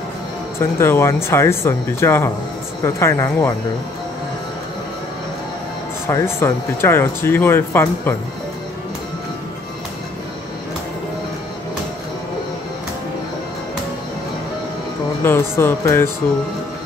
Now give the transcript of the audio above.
真的玩财神比较好，这个太难玩了。财神比较有机会翻本。都垃圾倍数。